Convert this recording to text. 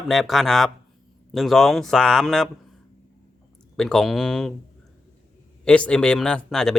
แหนบคานหาบ1 2 3นะครับ เป็นของ SMM นะ น่าจะเป็น